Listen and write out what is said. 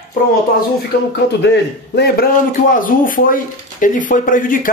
Pronto, o azul fica no canto dele. Lembrando que o azul foi prejudicado.